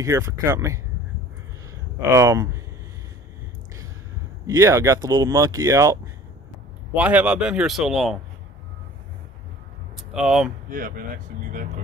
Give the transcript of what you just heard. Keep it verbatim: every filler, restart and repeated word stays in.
Here for company. Um, yeah, I got the little monkey out. Why have I been here so long? Um, Yeah, I've been asking me that question.